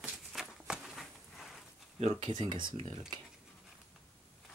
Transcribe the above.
이렇게 생겼습니다. 이렇게.